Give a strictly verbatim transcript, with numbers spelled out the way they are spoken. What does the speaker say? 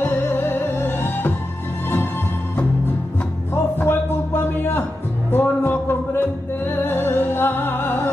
O fue culpa mía por no comprenderla.